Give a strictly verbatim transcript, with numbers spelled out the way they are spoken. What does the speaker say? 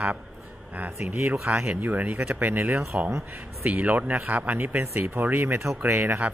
ครับ สิ่งที่ลูกค้าเห็นอยู่อันนี้ก็จะเป็นในเรื่องของสีรถนะครับ อันนี้เป็นสี Poly Metal Grey นะครับ